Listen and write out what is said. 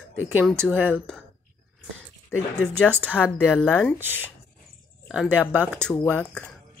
They came to help. They've just had their lunch and they're back to work.